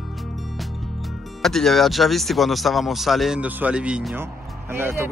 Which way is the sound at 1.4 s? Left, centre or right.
Centre.